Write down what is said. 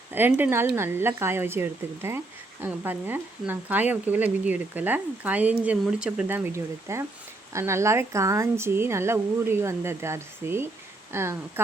2 நாள் நல்லா காய வச்சு எடுத்துக்கிட்டேன். அங்கே பாருங்கள், நான் காய வைக்கவே வீடியோ எடுக்கலை, காயஞ்சு முடிச்சப்பறம் தான் வீடியோ எடுத்தேன். நல்லாவே காஞ்சி நல்லா ஊறி வந்தது அரிசி.